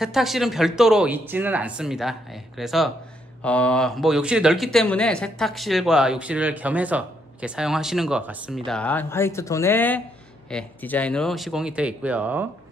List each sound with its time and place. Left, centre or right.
0.0 s speech: centre